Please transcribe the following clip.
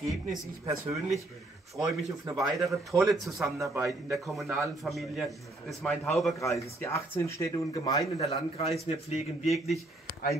Ergebnis. Ich persönlich freue mich auf eine weitere tolle Zusammenarbeit in der kommunalen Familie des Main-Tauber-Kreises. Die 18 Städte und Gemeinden und der Landkreis, wir pflegen wirklich ein